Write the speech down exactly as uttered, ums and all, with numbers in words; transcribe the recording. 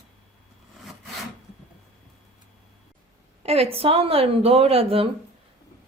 Evet, soğanlarımı doğradım.